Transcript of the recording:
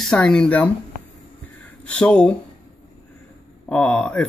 Signing them. So if